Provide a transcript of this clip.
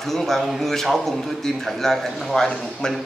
Thương và người sau cùng tôi tìm thấy là anh Hoài được một mình.